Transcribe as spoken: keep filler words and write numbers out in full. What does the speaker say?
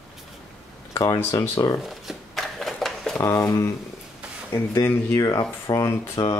Current sensor. Um, and then here up front, uh,